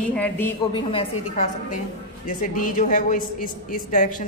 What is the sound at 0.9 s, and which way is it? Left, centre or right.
A man's voice, left.